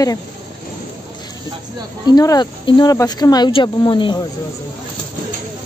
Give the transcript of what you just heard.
Инора ба фикрам аюҷа бимонӣ.